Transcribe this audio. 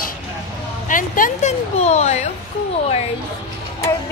And Tantan Boy, of course. Our